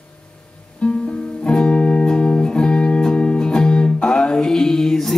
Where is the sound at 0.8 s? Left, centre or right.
Left.